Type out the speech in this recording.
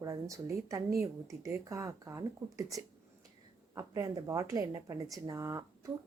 கூடாதுன்னு சொல்லி தண்ணியை ஊற்றிட்டு கா கான்னு கூப்பிட்டுச்சு. அப்புறம் அந்த பாட்டிலை என்ன பண்ணுச்சுன்னா தூக்கி.